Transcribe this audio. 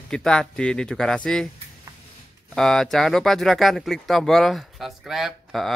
Kita di Nidu Garasi. Jangan lupa juragan klik tombol subscribe.